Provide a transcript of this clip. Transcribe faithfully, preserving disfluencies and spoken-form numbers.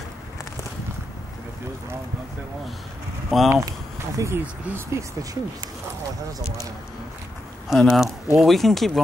If it feels wrong, don't stay long. Wow. I think he's he speaks the truth. Oh, that was a lot of. I know. Well, we can keep going.